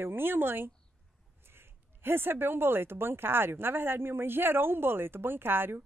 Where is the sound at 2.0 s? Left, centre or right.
Right.